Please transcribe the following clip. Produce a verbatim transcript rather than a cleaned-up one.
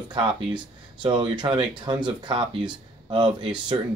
Copies. So you're trying to make tons of copies of a certain